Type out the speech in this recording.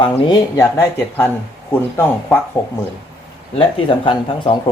ฝั่งนี้อยากได้ 7,000 คุณต้องควัก 60,000 และที่สำคัญทั้งสองโครง